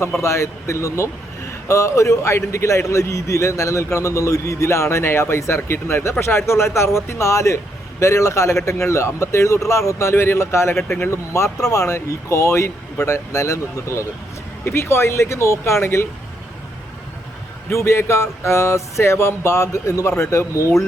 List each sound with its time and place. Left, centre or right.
0.2 s a man's voice: left
17.7 s a man's voice: left